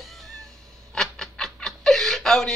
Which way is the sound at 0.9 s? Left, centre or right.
Centre.